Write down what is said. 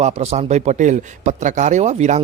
પ્રશાંતભાઈ પટેલ, પત્રકાર એવા વિરાંગ.